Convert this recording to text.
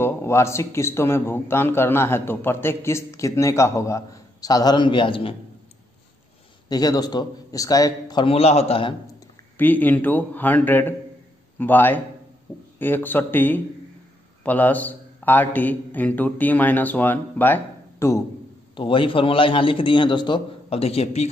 वार्षिक किस्तों में भुगतान करना है तो प्रत्येक किस्त कितने का होगा साधारण ब्याज में। देखिए दोस्तों, इसका एक फार्मूला होता है P into 100 by 100 T plus RT into T minus 1 by 2। तो वही फार्मूला यहाँ लिख दिए हैं दोस्तों। अब देखिए P।